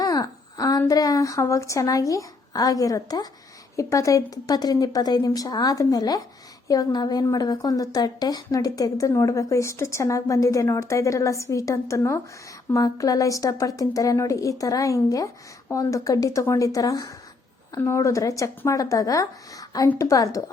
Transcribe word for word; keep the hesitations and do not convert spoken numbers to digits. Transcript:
ಅಂದರೆ ಅವಾಗ ಚೆನ್ನಾಗಿ ಆಗಿರುತ್ತೆ. ಇಪ್ಪತ್ತೈದು ಇಪ್ಪತ್ತರಿಂದ ಇಪ್ಪತ್ತೈದು ನಿಮಿಷ ಆದಮೇಲೆ ಇವಾಗ ನಾವೇನು ಮಾಡಬೇಕು, ಒಂದು ತಟ್ಟೆ ನೋಡಿ ತೆಗೆದು ನೋಡಬೇಕು ಎಷ್ಟು ಚೆನ್ನಾಗಿ ಬಂದಿದೆ. ನೋಡ್ತಾ ಇದ್ದೀರಲ್ಲ, ಸ್ವೀಟ್ ಅಂತೂ ಮಕ್ಕಳೆಲ್ಲ ಇಷ್ಟಪಟ್ಟು ತಿಂತಾರೆ ನೋಡಿ. ಈ ಥರ ಹಿಂಗೆ ಒಂದು ಕಡ್ಡಿ ತೊಗೊಂಡು ಈ ಥರ ನೋಡಿದ್ರೆ, ಚೆಕ್ ಮಾಡಿದಾಗ ಅಂಟಬಾರ್ದು.